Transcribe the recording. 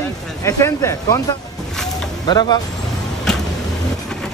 Essence है कौन सा? बर्फ।